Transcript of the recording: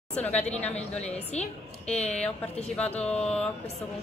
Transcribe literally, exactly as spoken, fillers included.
Sono Caterina Meldolesi e ho partecipato a questo concorso.